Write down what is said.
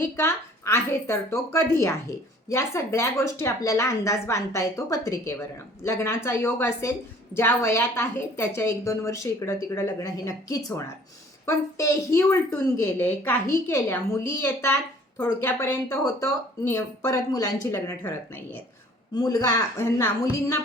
का आहे तर तो कधी आहे, या सगळ्या गोष्टी आपल्याला अंदाज बांधता येतो पत्रिकेवरनं. लग्नाचा योग असेल, ज्या वयात आहे त्याच्या 1-2 वर्ष इकडं तिकडं लग्न हे नक्कीच होणार. पण तेही उलटून गेले, काही केल्या मुली येतात, थोडक्यापर्यंत होतं, परत मुलांची लग्न ठरत नाही आहेत. मुलगा ह्यांना मुलींना.